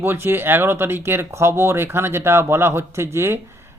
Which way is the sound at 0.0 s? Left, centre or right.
Right.